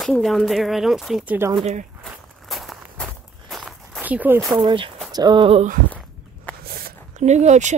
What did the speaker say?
Down there, I don't think they're down there. Keep going forward. So I'm gonna go check.